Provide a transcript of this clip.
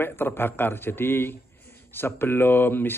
Terbakar. Jadi sebelum.